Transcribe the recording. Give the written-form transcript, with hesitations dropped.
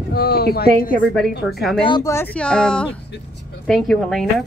Oh, my goodness. Thank everybody for coming. God bless y'all. Thank you, Helena.